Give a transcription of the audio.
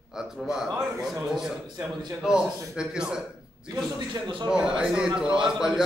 Ha trovato Ma guarda che stiamo dicendo no, perché no. Io sto dicendo solo che no, hai detto ha sbagliato.